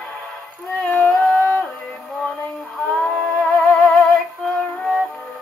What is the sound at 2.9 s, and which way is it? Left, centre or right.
Music, left.